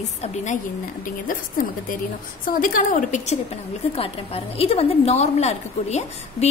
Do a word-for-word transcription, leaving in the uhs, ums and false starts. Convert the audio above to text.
அப்படின்னா என்ன அப்படிங்கிறது ஃபர்ஸ்ட் நமக்கு தெரியணும். ஸோ அதுக்கான ஒரு பிக்சர் இப்போ நான் உங்களுக்கு காட்டுறேன் பாருங்க. இது வந்து நார்மலாக இருக்கக்கூடிய.